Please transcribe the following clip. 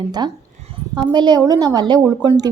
ಅಂತ. ಆಮೇಲೆ ಅವಳು ನಾವು ಅಲ್ಲೇ ಉಳ್ಕೊಳ್ತೀವಿ.